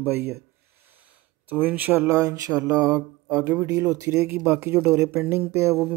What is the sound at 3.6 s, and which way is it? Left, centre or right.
Speech, right.